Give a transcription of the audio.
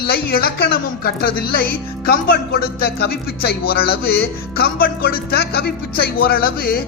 இலக்கணமும் கற்றதில்லை. கம்பன் கொடுத்த கவிப்பிச்சை ஓரளவு, கம்பன் கொடுத்த கவிப்பிச்சை ஓரளவு.